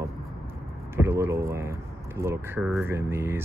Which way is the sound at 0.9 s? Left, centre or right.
Centre.